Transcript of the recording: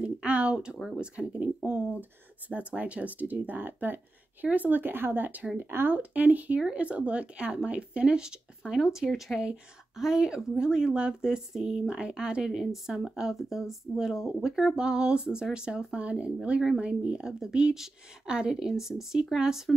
Out or it was kind of getting old, so that's why I chose to do that. But here's a look at how that turned out, and here is a look at my finished final tier tray. I really love this theme. I added in some of those little wicker balls. Those are so fun and really remind me of the beach. Added in some seagrass from